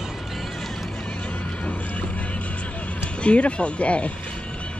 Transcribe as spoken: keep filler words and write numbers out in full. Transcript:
Beautiful day.